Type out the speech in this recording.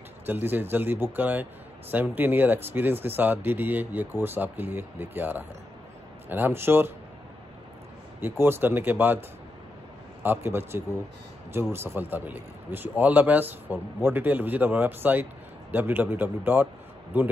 जल्दी से जल्दी बुक कराएं। 17 ईयर एक्सपीरियंस के साथ DDA ये कोर्स आपके लिए लेके आ रहा है and I am sure ये कोर्स करने के बाद आपके बच्चे को ज़रूर सफलता मिलेगी। Wish you all the best. For more detail visit our website www.